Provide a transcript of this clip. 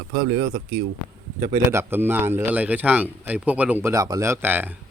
เพิ่ม level skill จะเป็นระดับตำนานหรืออะไรก็ช่าง ไอ้พวกประดงประดับอะแล้วแต่